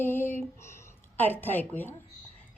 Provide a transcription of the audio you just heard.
अर्थ ऐकूया.